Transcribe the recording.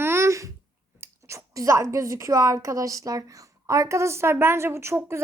Çok güzel gözüküyor arkadaşlar. Arkadaşlar, bence bu çok güzel.